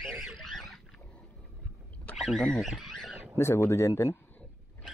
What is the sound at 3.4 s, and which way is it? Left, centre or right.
Speech, left.